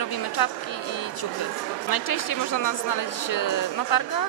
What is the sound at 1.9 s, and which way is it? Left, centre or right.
Speech, left.